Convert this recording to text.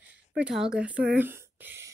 Photographer.